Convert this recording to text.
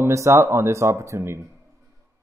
Miss out on this opportunity.